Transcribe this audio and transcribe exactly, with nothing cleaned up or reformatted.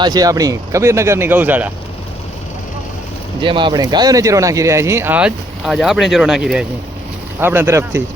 આ છે આપણી કબીરનગરની ગૌશાળા, જેમાં આપણે ગાયોને ચેરો નાખી રહ્યા છીએ. આજ આજ આપણે ચેરો નાખી રહ્યા છીએ આપણા તરફથી.